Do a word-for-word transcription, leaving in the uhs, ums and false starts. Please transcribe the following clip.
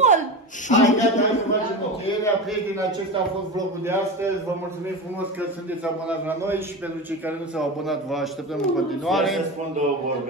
Hai, gata, hai să facem încheierea. Prieteni, acesta a fost vlogul de astăzi. Vă mulțumim frumos că sunteți abonați la noi și pentru cei care nu s-au abonat, vă așteptăm în continuare. Să spun două vorbe.